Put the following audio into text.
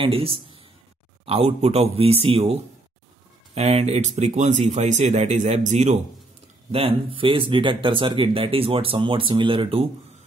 Is output of VCO and its frequency, if I say that is F0, then phase detector circuit, that is what somewhat similar to